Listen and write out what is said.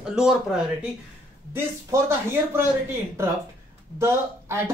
Lower priority. This for the higher priority interrupt, the